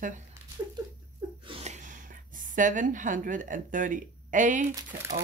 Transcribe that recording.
738.